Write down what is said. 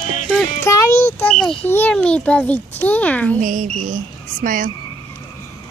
He probably doesn't hear me, but he can. Maybe. Smile.